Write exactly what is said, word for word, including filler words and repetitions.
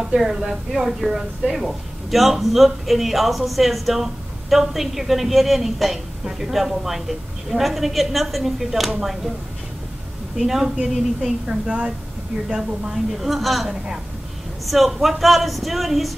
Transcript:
There in left field, you're unstable. Don't look, and he also says, don't, don't think you're gonna get anything if you're double-minded. You're not gonna get nothing if you're double-minded. No. You think you'll get anything from God if you're double-minded? It's not Uh-uh. gonna happen. So what God is doing, He's